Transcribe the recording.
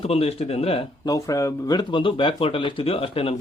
ಬಂದು ಎಷ್ಟಿದೆ ಅಂದರೆ, ನಾವು ವಿಡ್ತ್ ಬಂದು ಬ್ಯಾಕ್ ಪಾರ್ಟಲ್ಲಿ ಎಷ್ಟಿದೆಯೋ ಅಷ್ಟೇ ನಮಗೆ.